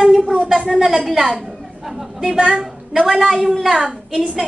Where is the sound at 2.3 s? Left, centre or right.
Centre.